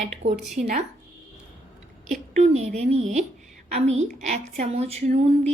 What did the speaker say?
Add করছি না। একটু নেড়ে নিয়ে আমি 1 চামচ নুন।